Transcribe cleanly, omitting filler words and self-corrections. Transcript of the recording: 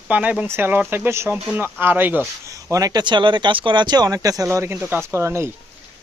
পানা এবং সালোয়ার থাকবে সম্পূর্ণ 2.5 গজ। অনেকটা সালোয়ারে কাজ করা আছে, অনেকটা সালোয়ারে কিন্তু কাজ করা নেই।